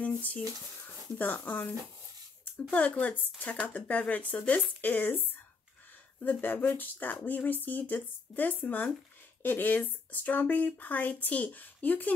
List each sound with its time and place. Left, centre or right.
0.0 s a sound: left
1.1 s speech: left
2.7 s speech: left
4.8 s speech: left